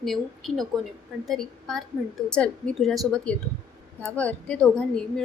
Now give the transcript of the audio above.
नेऊ की नको नेऊ. पण तरी पार्थ म्हणतो, चल मी तुझ्यासोबत येतो. यावर ते दोघांनी मिळून.